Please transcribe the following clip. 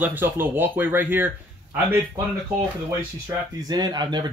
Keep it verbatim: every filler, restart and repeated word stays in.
Left herself a little walkway right here. I made fun of Nicole for the way she strapped these in. I've never